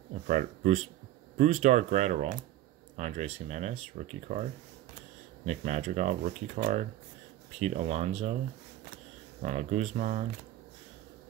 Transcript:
Brusdar Graterol, Andres Gimenez, rookie card. Nick Madrigal, rookie card. Pete Alonso, Ronald Guzman.